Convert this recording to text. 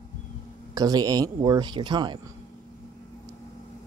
Because they ain't worth your time.